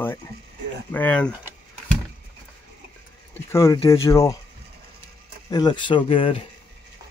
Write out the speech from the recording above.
But man, Dakota Digital, they look so good.